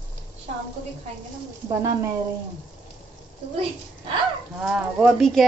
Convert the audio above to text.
शाम को भी खाएंगे ना। बना मैं रही हूँ। हाँ, वो अभी क्या।